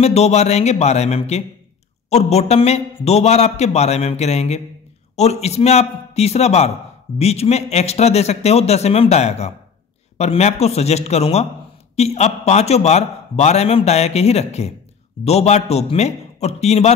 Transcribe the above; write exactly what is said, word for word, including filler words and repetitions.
में दो बार रहेंगे बारह एम एम के और बॉटम में दो बार आपके बारह एम एम के रहेंगे। और इसमें आप तीसरा बार बीच में एक्स्ट्रा दे सकते हो दस M M dia का, पर मैं आपको सजेस्ट करूंगा कि आप पांचों बार बारह M M dia के ही रखें, दो बार टॉप में और तीन बार।